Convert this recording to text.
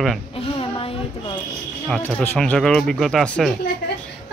হ্যাঁ, মানিয়ে নিতে পারবো। আচ্ছা, তো সংসার করার অভিজ্ঞতা আছে?